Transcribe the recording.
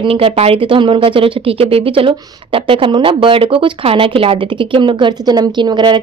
नहीं कर पा रही थी। तो हम लोगों ने कहा चलो अच्छा ठीक है बेबी चलो, तब तक हम लोग ना बर्ड को कुछ खाना खिला देते, क्योंकि हम लोग घर से जो नमकीन वगैरह।